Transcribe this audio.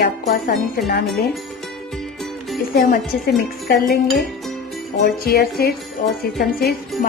आपको आसानी से ना मिले। इसे हम अच्छे से मिक्स कर लेंगे और चिया सीड्स और सीसम सीड्स।